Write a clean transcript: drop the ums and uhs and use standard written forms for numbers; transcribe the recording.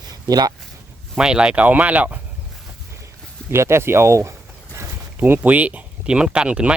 นี่ละ ไม้ไหลก็เอามาแล้ว เหลือแต่สิเอา ถุงปุ๋ยที่มันกั้นขึ้นมา